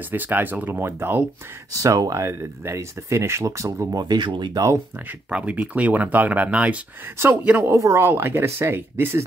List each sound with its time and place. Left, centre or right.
0.1 s speech: right
1.7 s speech: right
4.0 s speech: right
5.3 s speech: centre
7.7 s speech: right
8.1 s speech: right